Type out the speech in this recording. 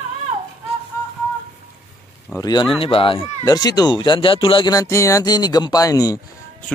Orion ini baik. Dari situ, jangan jatuh lagi nanti, nanti ini gempa ini.